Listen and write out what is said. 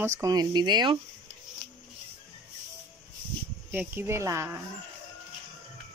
Vamos con el video de aquí de la.